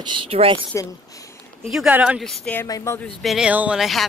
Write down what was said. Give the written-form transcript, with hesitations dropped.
Stress, and you got to understand, my mother's been ill and I have